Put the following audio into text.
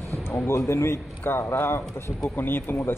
ゴールデンウィークから私ここに友達。